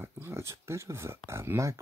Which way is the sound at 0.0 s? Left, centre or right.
Right.